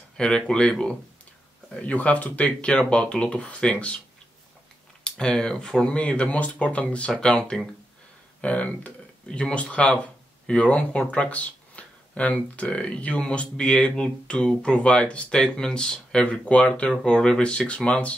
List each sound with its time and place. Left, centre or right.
0.5 s speech: centre
5.0 s speech: centre
8.4 s speech: left
16.3 s speech: left